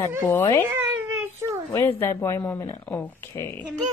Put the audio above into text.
That boy? Where is that boy, Momina? Okay.